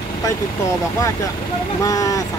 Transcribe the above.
ไปติดต่อบอกว่าจะมา